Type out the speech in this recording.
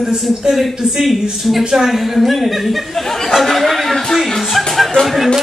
With a synthetic disease to which I have immunity. I'll be ready to please. Roping.